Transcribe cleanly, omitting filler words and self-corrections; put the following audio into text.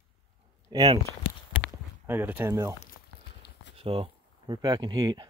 And I got a 10 mil. So we're packing heat.